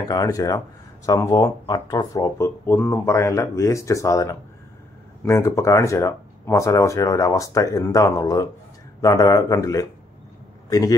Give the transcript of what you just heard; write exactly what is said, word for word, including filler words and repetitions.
കാണിച്ചു തരാം. സംഭവം അട്ടർ ഫ്ലോപ്പ്, ഒന്നും പറയാനില്ല, വേസ്റ്റ് സാധനം. നിങ്ങൾക്കിപ്പോൾ കാണിച്ചു തരാം മസാല ദോശയുടെ ഒരവസ്ഥ എന്താണെന്നുള്ളത്. ഇതാണ്ട് കണ്ടില്ലേ, എനിക്ക്.